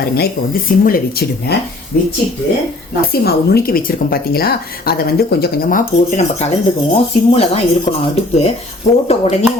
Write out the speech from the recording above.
பாருங்களேன், இப்போ வந்து சிம்மில் வச்சுடுங்க. வச்சுட்டு அரிசி மாவு நுணுக்கி வச்சுருக்கோம் பார்த்தீங்களா, அதை வந்து கொஞ்சம் கொஞ்சமாக போட்டு நம்ம கலந்துக்குவோம். சிம்மில் தான் இருக்கணும் அடுப்பு. போட்ட உடனே.